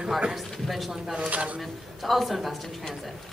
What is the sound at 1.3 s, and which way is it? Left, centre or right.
Speech, right.